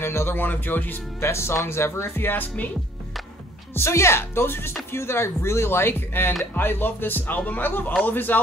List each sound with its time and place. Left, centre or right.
0.0 s speech: left
1.2 s speech: left
3.7 s speech: left